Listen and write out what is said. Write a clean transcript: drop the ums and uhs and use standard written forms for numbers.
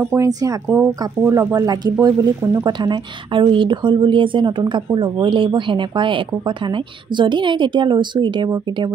উপৰিঞ্চি আকৌ কাপোৰ ল'ব লাগিবই বুলি কোনো কথা নাই, আৰু ঈদ হ'ল বুলিয়ে যে নতুন কাপোৰ ল'বই লাগিব সেনেকুৱা একো কথা নাই। যদি নাই তেতিয়া লৈছোঁ ঈদে বৰকিদে।